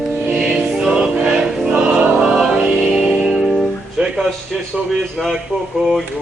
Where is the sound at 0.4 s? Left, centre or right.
Centre.